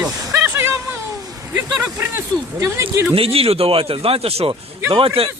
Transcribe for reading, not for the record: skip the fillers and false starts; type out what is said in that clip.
Хорошо, я вам вівторок принесу. Чи в неділю. Неділю давайте, знаєте що? Давайте.